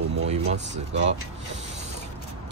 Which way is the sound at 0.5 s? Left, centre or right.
Right.